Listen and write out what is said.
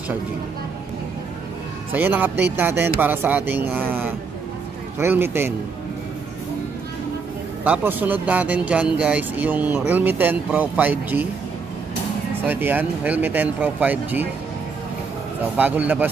Charging. So yan ang update natin para sa ating Realme 10. Tapos sunod natin dyan guys, yung Realme 10 Pro 5G. So ito yan, Realme 10 Pro 5G. So bagong labas.